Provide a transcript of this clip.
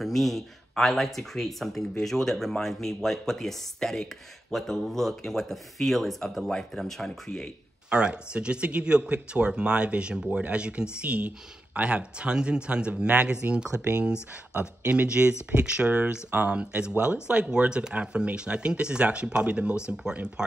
For me, I like to create something visual that reminds me what the aesthetic, what the look, and what the feel is of the life that I'm trying to create. All right, so just to give you a quick tour of my vision board, as you can see, I have tons and tons of magazine clippings, of images, pictures, as well as like words of affirmation. I think this is actually probably the most important part.